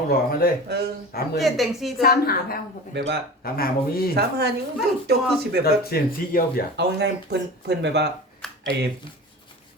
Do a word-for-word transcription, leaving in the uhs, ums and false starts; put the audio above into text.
ดอกมาเลย เออ สามหมื่น เจ๊เต็งสี่ตัว สามหาแพ้ของเขาไป แบบว่า สามหาบ่มี สามห้านี่มันเจ้าคือสิแบบว่า เสียงสีเอียวเพีย เอาไงเพิ่นเพิ่นแบบว่าไอ้